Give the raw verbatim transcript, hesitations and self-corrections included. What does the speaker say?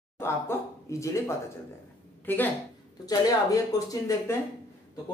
तो आपको इजीली पता चल जाएगा। ठीक है, तो चलिए अभी एक क्वेश्चन देखते हैं। तो।